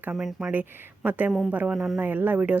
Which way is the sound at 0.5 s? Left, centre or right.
Right.